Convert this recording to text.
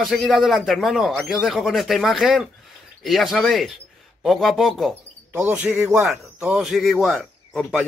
A seguir adelante, hermano. Aquí os dejo con esta imagen y ya sabéis, poco a poco, todo sigue igual, todo sigue igual, compañero.